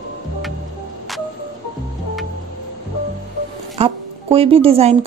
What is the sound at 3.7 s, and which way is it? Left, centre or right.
Music, centre.